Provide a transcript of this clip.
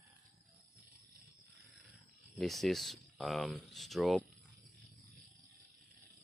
This is strobe.